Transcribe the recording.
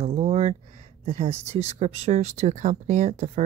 The Lord that has two scriptures to accompany it. The first